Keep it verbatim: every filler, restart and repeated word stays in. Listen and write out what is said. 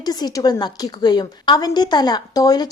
സീറ്റുകൾ നക്കിക്കുകയും അവന്റെ തല ടോയ്ലറ്റ്.